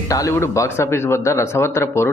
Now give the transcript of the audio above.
Tollywood box office వద్ద రసవత్తర పోరు.